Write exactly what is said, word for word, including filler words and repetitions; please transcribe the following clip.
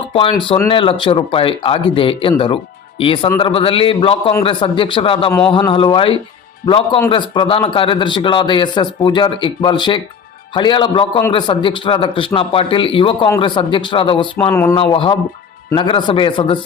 Point ಸೊನ್ನೆ ಲಕ್ಷ ರೂಪಾಯಿ ಆಗಿದೆ ಎಂದರು. ಈ ಸಂದರ್ಭದಲ್ಲಿ ಬ್ಲಾಕ್ ಕಾಂಗ್ರೆಸ್ ಅಧ್ಯಕ್ಷರಾದ ಮೋಹನ್ ಹಲವಾಯಿ, ಬ್ಲಾಕ್ ಕಾಂಗ್ರೆಸ್ ಪ್ರಧಾನ ಕಾರ್ಯದರ್ಶಿಗಳಾದ S S Pujar, Iqbal Sheikh, Haliyal block Congress ಅಧ್ಯಕ್ಷರಾದ ಕೃಷ್ಣ ಪಾಟೀಲ್, ಯುವ ಕಾಂಗ್ರೆಸ್ ಅಧ್ಯಕ್ಷರಾದ ಉಸ್ಮಾನ್ ಮುನ್ನಾ ವಹಾಬ್, ನಗರಸಭೆಯ ಸದಸ್ಯ.